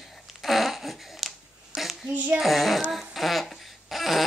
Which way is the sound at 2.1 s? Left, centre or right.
Right.